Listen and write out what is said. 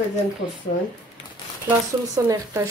Present করছইন, plus উলসন একটা।